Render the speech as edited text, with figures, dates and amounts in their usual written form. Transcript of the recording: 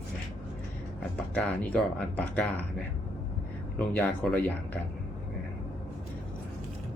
อัลปาก้านี่ก็อัลปาก้านะ ลงยาคนละอย่างกันนะ